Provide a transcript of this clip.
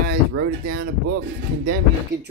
Guys wrote it down in a book to condemn you.